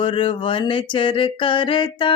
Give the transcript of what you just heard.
વનચર કરતા.